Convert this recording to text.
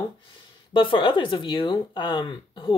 But for others of you who